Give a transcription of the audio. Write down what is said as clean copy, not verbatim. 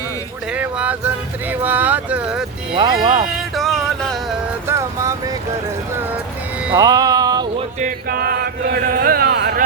पुढे वाजंत्री वाजती. वा, वा. ढोल दमामे गरजती. हा होते काकड.